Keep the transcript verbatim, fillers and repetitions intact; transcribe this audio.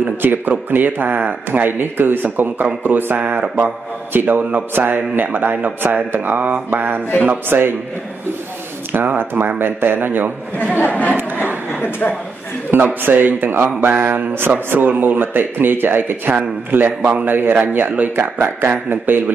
នឹងជ្រាបគ្រប់គ្នាថាថ្ងៃនេះគឺសង្គមក្រុមគ្រួសាររបស់ជីដូនណប់សែមអ្នកម្ដាយណប់សែមទាំងអស់បានណប់សេងអូអាត្មាមែនតើណាញោមណប់សេងទាំងអស់បានស្រស់ស្រួលមូលមតិគ្នាជាឯកច្ឆន្ទលះបង់នៅហិរញ្ញលុយកាក់ប្រាក់កាសនិងពេល។